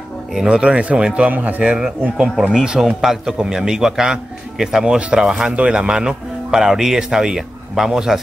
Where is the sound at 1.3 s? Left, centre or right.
Right.